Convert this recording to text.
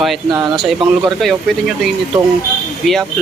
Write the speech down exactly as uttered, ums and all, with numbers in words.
Kahit na nasa ibang lugar kayo, pwede nyo din itong i-apply.